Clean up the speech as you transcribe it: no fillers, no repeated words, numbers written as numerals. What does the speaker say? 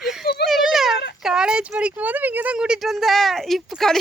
இல்ல, காலேஜ் படிக்கும் போது இங்க தான் கூட்டிட்டு வந்தேன். இப்போ.